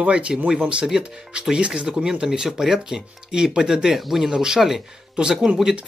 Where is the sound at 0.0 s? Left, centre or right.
Right.